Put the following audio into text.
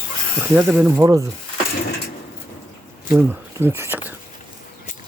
Hıyar da benim horozum. Görüyor musun? Turuncu çıktı.